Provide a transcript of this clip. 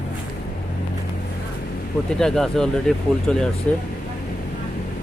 প্রতিটা গাছে অলরেডি ফুল চলে আসছে।